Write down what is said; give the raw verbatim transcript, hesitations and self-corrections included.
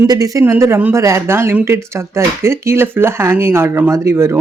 இந்த டிசைன் வந்து ரொம்ப ரேர் தான், லிமிடெட் ஸ்டாக் தான் இருக்குது. கீழே ஃபுல்லாக ஹேங்கிங் ஆடுற மாதிரி வரும்.